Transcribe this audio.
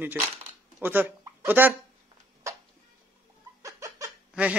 नीचे उतर उतर।